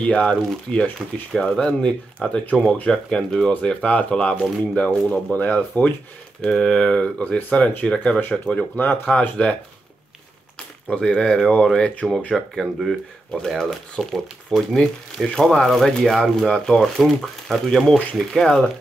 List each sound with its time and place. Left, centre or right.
0.0 s speech: centre
6.4 s speech: centre
10.9 s speech: centre
13.5 s speech: centre